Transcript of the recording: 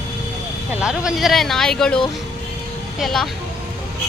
ಎಲ್ಲರೂ ಬಂದಿದ್ದಾರೆ, ನಾಯಿಗಳು ಎಲ್ಲ.